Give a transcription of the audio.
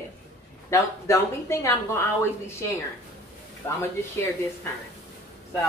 Don't be thinking I'm gonna always be sharing. But I'm gonna just share this time. So.